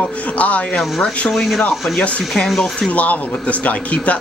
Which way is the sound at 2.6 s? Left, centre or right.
Left.